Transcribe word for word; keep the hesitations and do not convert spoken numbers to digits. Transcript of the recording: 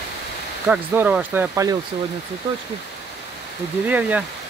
Как здорово, что я полил сегодня цветочки и деревья.